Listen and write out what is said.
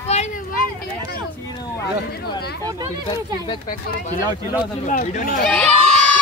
चिल्लाओ चिल्लाओ सब लोग, वीडियो निकालो।